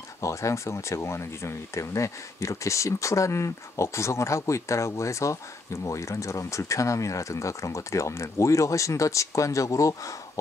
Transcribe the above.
사용성을 제공하는 기종이기 때문에 이렇게 심플한 구성을 하고 있다라고 해서 뭐 이런저런 불편함이라든가 그런 것들이 없는, 오히려 훨씬 더 직관적으로.